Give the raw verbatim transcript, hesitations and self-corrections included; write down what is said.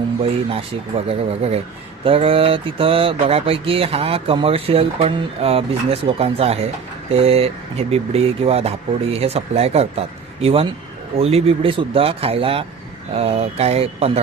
मुंबई, नाशिक वगैरे वगैरे. तर अ, तिथं बऱ्यापैकी हा कमर्शियल पण बिझनेस लोकांचा आहे. ते हे बिबडी किंवा धापोडी हे सप्लाय करतात. इवन ओली बिबडीसुद्धा खायला अ, काय पंधरा.